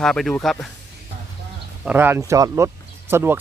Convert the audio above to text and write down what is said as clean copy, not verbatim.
พาไปดูครับ ลานจอดรถสะดวก